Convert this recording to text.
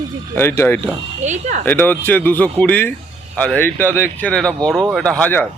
এইটা এইটা এটা হচ্ছে 220। আর এইটা দেখছেন, এটা বড়, এটা 1000।